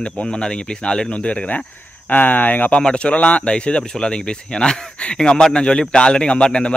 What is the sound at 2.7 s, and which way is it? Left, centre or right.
Speech, left.